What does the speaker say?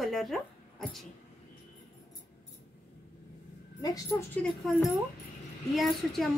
କଲର୍ର ଅଛି। ନେକ୍ସଟ ଆସୁଛି ଦେଖନ୍ତୁ, ଇଏ ଆସୁଛି।